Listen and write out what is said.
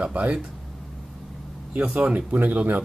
Η οθόνη που είναι και το δυνατό.